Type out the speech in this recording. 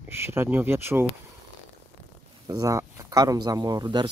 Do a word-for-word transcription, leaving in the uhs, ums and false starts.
W średniowieczu za karą za morderstwo.